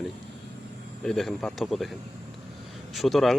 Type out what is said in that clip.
এই দেখেন পার্থক্য দেখেন। সুতরাং।